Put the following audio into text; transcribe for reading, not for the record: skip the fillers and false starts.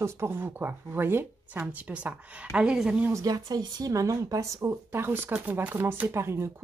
Pour vous, quoi. Vous voyez? C'est un petit peu ça. Allez, les amis, on se garde ça ici. Maintenant, on passe au taroscope. On va commencer par une